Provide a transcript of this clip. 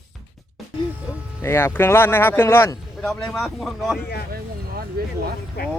นี่ครับเครื่องร่อนนะครับ เครื่องร่อน ไปทำอะไรมาง่วงนอน ไม่ง่วงนอนเวียนหัว